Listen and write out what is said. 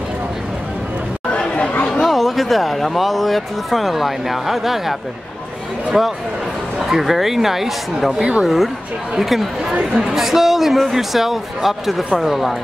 Oh, look at that. I'm all the way up to the front of the line now. How did that happen? Well, if you're very nice and don't be rude, you can slowly move yourself up to the front of the line.